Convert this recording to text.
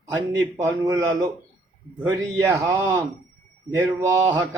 అన్ని పనులలో ధుర్యహాం నిర్వాహక.